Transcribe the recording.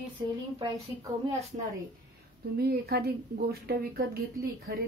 Selling price ही कमी असणार आहे. तुम्ही एखादी गोष्ट विकत घेतली, खरेदी.